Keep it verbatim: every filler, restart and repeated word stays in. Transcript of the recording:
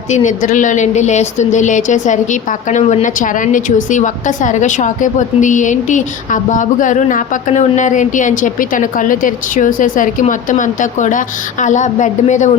నిద్రలో నుండి లేస్తుంది. లేచేసరికి పక్కన ఉన్న చరణ్ని చూసి ఒక్కసారిగా షాక్ అయిపోతుంది. ఏంటి ఆ బాబు గారు నా పక్కన ఉన్నారేంటి అని చెప్పి తన కళ్ళు తెరిచి చూసేసరికి మొత్తం అంతా కూడా అలా బెడ్ మీద.